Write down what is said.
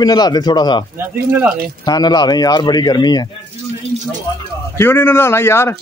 भी नहला दे थोड़ा सा। हाँ, नहला दें यार, बड़ी गर्मी है। क्यों नहीं नहलाना यार?